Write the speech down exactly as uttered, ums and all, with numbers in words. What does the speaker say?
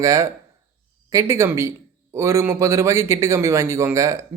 கெட்டு கம்பி ஒரு முப்பது ரூபாய்க்கு கெட்டு கம்பி வாங்கிக்கோங்க.